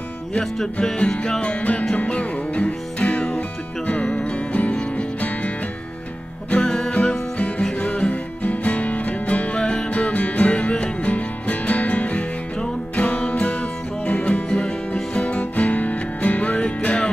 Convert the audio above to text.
Yesterday's gone and tomorrow's still to come. A better future in the land of the living. Don't ponder foreign things. Break out.